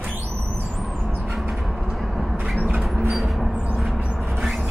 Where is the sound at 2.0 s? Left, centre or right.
Centre.